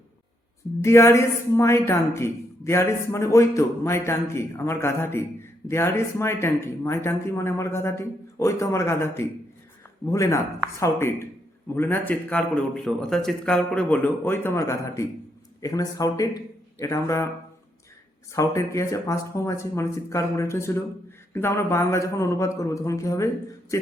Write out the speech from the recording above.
There is my donkey. There is মানে ওই তো, মাই ডাঙ্কি আমার গাধাটি। There is my donkey, my donkey মানে আমার গাধাটি, ওই তো আমার গাধাটি। ভোলেনাথ সাউটেড, ভোলেনাথ চিৎকার করে উঠলো, অর্থাৎ চিৎকার করে বললো, ওই তো আমার গাধাটি। এখানে সাউটেড, এটা আমরা সাউটের কি আছে? পাস্ট ফর্ম আছে, মানে চিৎকার করে উঠেছিল। কিন্তু আমরা বাংলা যখন অনুবাদ করবো তখন কি হবে?